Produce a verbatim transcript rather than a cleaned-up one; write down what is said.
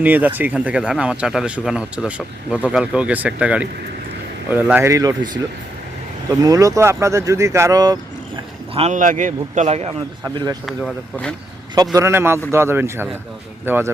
নিয়ে যাচ্ছি এখান থেকে ধান। আমার চাটালে শুকানো হচ্ছে দর্শক। গতকালকেও গেছে একটা গাড়ি, ওটা লাহেরি লোড হয়েছিল। তো মূলত আপনাদের যদি কারো ধান লাগে, ভুট্টা লাগে, আপনাদের সাব্বির ভাইয়ের সাথে যোগাযোগ করবেন। সব ধরনের মাল তো দেওয়া যাবে ইনশাআল্লাহ, দেওয়া যাবে।